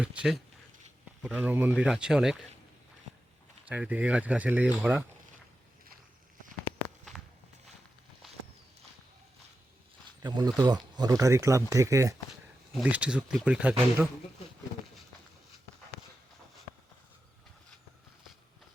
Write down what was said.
হচ্ছে পুরানো মন্দির আছে অনেক, চারিদিকে গাছগাছালি ভরা। এটা মূলত রোটারি ক্লাব থেকে দৃষ্টিশক্তি পরীক্ষা কেন্দ্র।